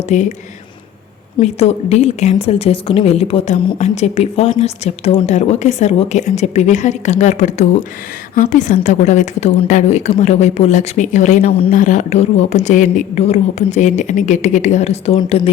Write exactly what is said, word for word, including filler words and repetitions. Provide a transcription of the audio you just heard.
మీతో deal cancel చేసుకుని వెళ్ళిపోతాము అని చెప్పి ఫారినర్స్ చెప్తూ ఉంటారు. Okay sir okay అని చెప్పి విహారీ కంగారు పడుతూ ఆఫీస్ అంతా కూడా వెతుకుతూ ఉంటాడు. ఇక మరోవైపు లక్ష్మి ఎవరైనా ఉన్నారా, డోర్ ఓపెన్ చేయండి, డోర్ ఓపెన్ చేయండి అని గట్టి గట్టిగా అరుస్తూ ఉంటుంది.